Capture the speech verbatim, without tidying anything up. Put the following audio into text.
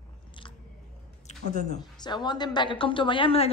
I don't know. So I want them back. I come to Miami and I